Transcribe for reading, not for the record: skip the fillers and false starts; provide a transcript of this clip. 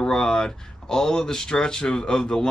Rod, all of the stretch of the